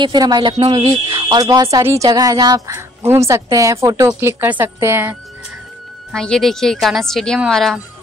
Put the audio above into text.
फिर हमारे लखनऊ में भी और बहुत सारी जगह है जहाँ आप घूम सकते हैं, फ़ोटो क्लिक कर सकते हैं। हाँ, ये देखिए इकाना स्टेडियम हमारा।